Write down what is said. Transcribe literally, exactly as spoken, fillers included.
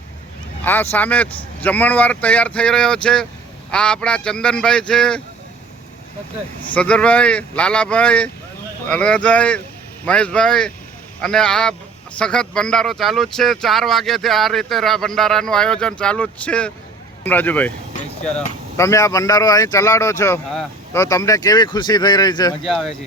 આ સામે જમણવાર તૈયાર થઈ રહ્યો છે. આ આપણા ચંદનભાઈ છે, સદરભાઈ, લાલાભાઈ, હરભાઈ, મહેશભાઈ અને આ સખત ભંડારો ચાલુ જ છે. ચાર વાગ્યાથી આ રીતે રા- ભંડારાનું આયોજન ચાલુ જ છે. રાજુભાઈ, તમે આ ભંડારો અહીં ચલાડો છો તો તમને કેવી ખુશી થઈ રહી છે? મજા આવે છે.